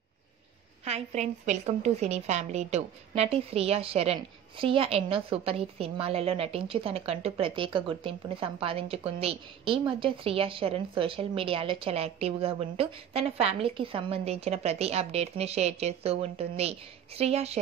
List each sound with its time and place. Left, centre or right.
0.8 s a woman's voice: right